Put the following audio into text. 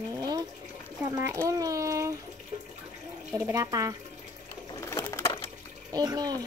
Ini sama ini. Jadi berapa? Ini.